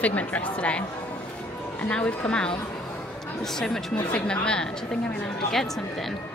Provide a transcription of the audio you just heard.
Figmint dress today, and now we've come out, there's so much more Figmint merch. I think I'm gonna have to get something.